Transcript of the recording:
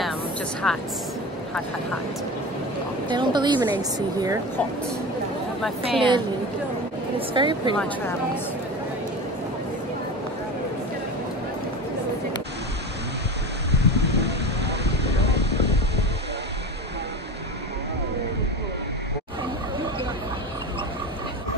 Just hot, hot, hot, hot. They don't believe in AC here. Hot. My fan. Clearly. It's very pretty. My travels.